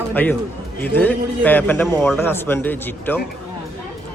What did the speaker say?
അയ്യോ, ഇത് പേപ്പന്റെ മോളുടെ ഹസ്ബൻഡ് ജിറ്റോ.